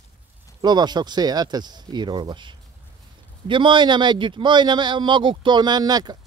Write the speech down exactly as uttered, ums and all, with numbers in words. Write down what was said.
Lovasok szél, hát ez írolvas. Ugye majdnem együtt, majdnem maguktól mennek.